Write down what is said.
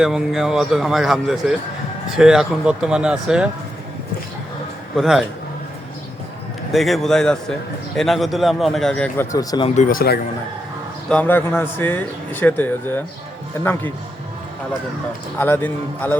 এবং অত ঘামা ঘামতেছে। সে এখন বর্তমানে আছে কোথায় দেখে বোঝাই যাচ্ছে। এই নাগরদোলা আমরা অনেক আগে একবার চড়ছিলাম, 2 বছর আগে মনে হয়। তো আমরা এখন আছি ইসেতে, যে এর নাম কি? আলাদিন। আলাদিন।